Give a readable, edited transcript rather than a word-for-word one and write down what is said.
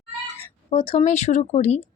প্রথমে শুরু করি।